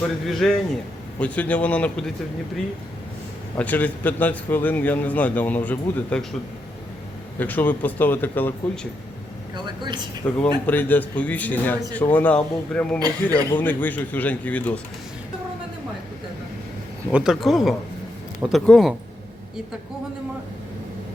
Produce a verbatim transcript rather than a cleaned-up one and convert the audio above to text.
Передвіження. От сьогодні вона знаходиться в Дніпрі, а через п'ятнадцять хвилин я не знаю, де вона вже буде. Так що, якщо ви поставите колокольчик, Колокольчик. То вам прийде сповіщення, що вона або в прямому ефірі, або в них вийшов свіженький відос. Шеврона немає у тебе. Отакого? Отакого? І такого нема.